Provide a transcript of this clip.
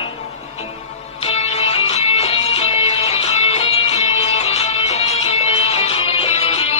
(no speech)